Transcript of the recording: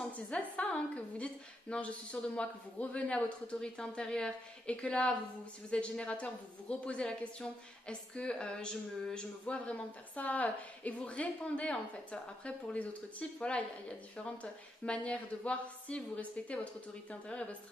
Conscientisez ça, hein, que vous dites non, je suis sûre de moi, que vous revenez à votre autorité intérieure et que là, si vous êtes générateur, vous vous reposez la question, est-ce que je me vois vraiment faire ça? Et vous répondez en fait. Après, pour les autres types, voilà, il y a différentes manières de voir si vous respectez votre autorité intérieure et votre